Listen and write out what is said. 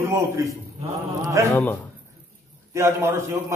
ઉતરીશું. તે આજ મારો સેવક.